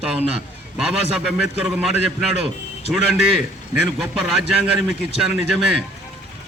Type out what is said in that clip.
ఉన్నా. బాబాసాహెబ్ అంబేద్కర్ ఒక మాట చెప్పినాడు, చూడండి, నేను గొప్ప రాజ్యాంగాన్ని మీకు ఇచ్చాను నిజమే.